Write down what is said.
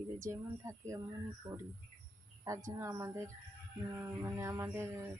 যেমন থাকে এমনই করি। তার জন্য আমাদের মানে আমাদের।